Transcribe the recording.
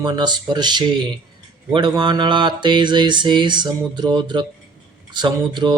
न स्पर्शे. वडवानळा ते जैसे समुद्रोदक.